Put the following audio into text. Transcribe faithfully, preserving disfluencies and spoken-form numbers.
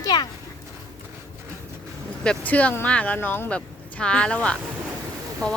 อย่าง แบบเชื่องมากแล้วน้องแบบช้าแล้วอะ เพราะว่า